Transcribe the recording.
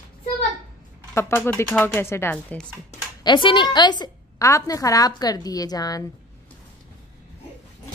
पापा को दिखाओ कैसे डालते हैं इसमें। ऐसे नहीं, ऐसे आपने ख़राब कर दिए जान।